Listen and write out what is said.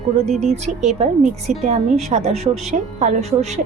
গুঁড়ো দিয়ে দিয়েছি। এবার মিক্সিতে আমি সাদা সর্ষে, কালো সর্ষে।